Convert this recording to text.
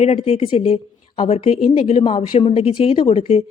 അടുത്തേക്ക് ചെല്ല്. അവർക്ക് എന്തെങ്കിലും ആവശ്യമുണ്ടെങ്കിൽ ചെയ്തു കൊടുക്ക്.